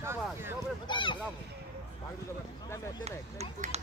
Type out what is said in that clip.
Dobre podanie, brawo. Bardzo dobra. Tymek, Tymek.